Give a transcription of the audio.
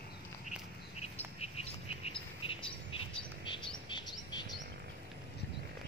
(no speech)